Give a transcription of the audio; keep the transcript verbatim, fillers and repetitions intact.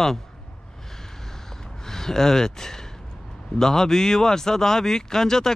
Evet. Daha büyüğü varsa daha büyük kanca tak.